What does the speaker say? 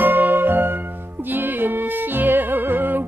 人生。